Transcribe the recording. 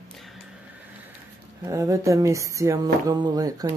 В этом месяце я много мыла,